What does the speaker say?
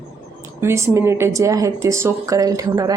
20 मिनिटे जे आहेत ते सोक करायला ठेवणार आहे.